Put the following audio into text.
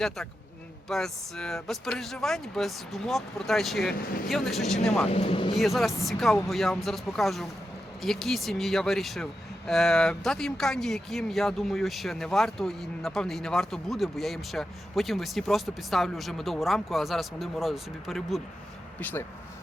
Так без переживань, без думок про те, чи є в них щось, чи нема. І зараз цікавого я вам зараз покажу, які сім'ї я вирішив дати їм канді, яким, я думаю, ще не варто, і, напевне, і не варто буде, бо я їм ще потім весні просто підставлю вже медову рамку, а зараз вони морози собі перебудуть. Пішли.